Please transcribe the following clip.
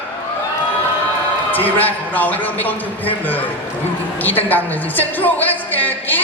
ที่แรกของเราเริ่มต้นที่กรุงเทพเลย กรี๊ดดังๆเลยสิเซ็นทรัลเวสเกตกรี๊ด